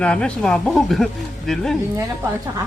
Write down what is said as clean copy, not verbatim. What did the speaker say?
Namin sumabog. Delay. Hindi niya na pa, tsaka.